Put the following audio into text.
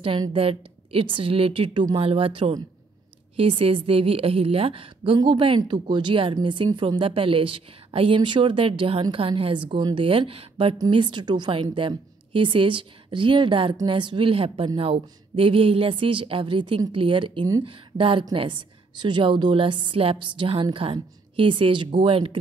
That it's related to Malwa throne. He says Devi Ahilya, Gangubai and Tukoji are missing from the palace. I am sure that Jahan Khan has gone there but missed to find them. He says real darkness will happen now. Devi Ahilya sees everything clear in darkness. Sujaudola slaps Jahan Khan. He says go and